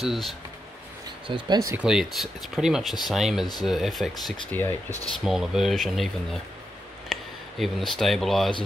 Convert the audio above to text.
So it's basically it's pretty much the same as the FX68, just a smaller version. Even the stabilizers.